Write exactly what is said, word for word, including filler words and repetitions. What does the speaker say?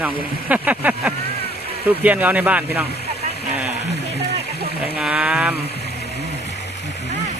น้องพี่น้อง ธูปเทียนเขาในบ้านพี่น้อง อ่า สวยงาม